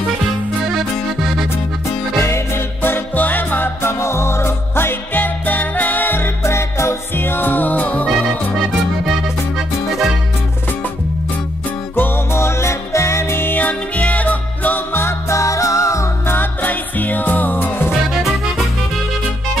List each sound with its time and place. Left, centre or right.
0.7 s music: centre
2.1 s music: left
9.6 s music: centre
11.9 s music: left
16.3 s music: left